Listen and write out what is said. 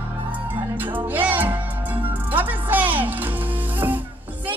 Yeah. What me say?